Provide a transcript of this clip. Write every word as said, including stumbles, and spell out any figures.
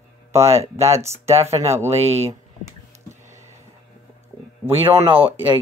But that's definitely, we don't know.